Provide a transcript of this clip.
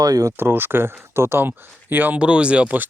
трошки, то там і амброзія.